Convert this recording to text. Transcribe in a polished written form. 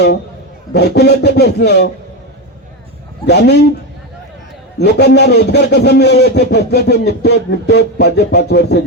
घरकुलाचे प्रश्न, ग्रामीण लोकांना रोजगार कसा मिळवायचे प्रश्न ते निपटवत निपटवत 5 5 वर्ष.